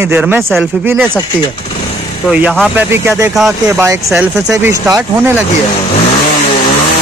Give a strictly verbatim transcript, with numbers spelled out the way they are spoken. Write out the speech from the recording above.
देर में सेल्फ भी ले सकती है। तो यहाँ पे भी क्या देखा कि बाइक सेल्फ से भी स्टार्ट होने लगी है।